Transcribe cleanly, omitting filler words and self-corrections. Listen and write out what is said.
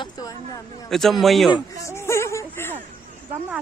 यो चाहिँ मै हो।